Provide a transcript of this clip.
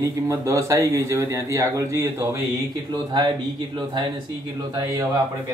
ની કિંમત 10 આવી ગઈ છે. હવે ત્યાંથી આગળ જઈએ તો હવે એ કેટલો થાય, બી કેટલો થાય અને સી કેટલો થાય એ હવે આપણે.